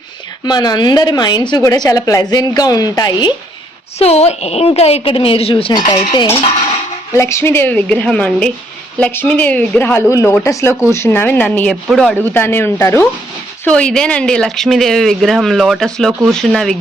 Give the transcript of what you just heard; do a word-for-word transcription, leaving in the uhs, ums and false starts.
మనందరి మైండ్స్ కూడా చాలా ప్లెజెంట్గా ఉంటాయి. సో ఇంకా ఇక్కడ మీరు చూసినట్టయితే లక్ష్మీదేవి విగ్రహం అండి. లక్ష్మీదేవి విగ్రహాలు లోటస్లో కూర్చున్నవి నన్ను ఎప్పుడు అడుగుతానే ఉంటారు. సో ఇదేనండి లక్ష్మీదేవి విగ్రహం, లోటస్లో కూర్చున్న విగ్రహం.